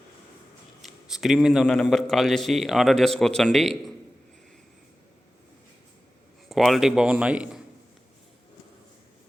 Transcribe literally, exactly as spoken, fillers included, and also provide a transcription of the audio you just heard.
Screen మీద ఉన్న number call చేసి ఆర్డర్ చేసుకోవచ్చండి. క్వాలిటీ బాగున్నాయి.